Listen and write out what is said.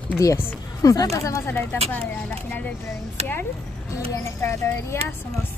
10. Nosotros pasamos a la etapa de la final del provincial y en nuestra categoría somos